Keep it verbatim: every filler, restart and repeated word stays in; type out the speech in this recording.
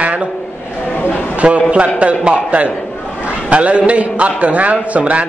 នោះ ធ្វើផ្លិតទៅបក់ទៅ ឥឡូវនេះអត់កង្ហារសម្រាន។